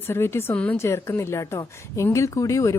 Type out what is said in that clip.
Preservatives ഒന്നും ചേർക്കുന്നില്ല കേട്ടോ. എങ്കിൽ കൂടി.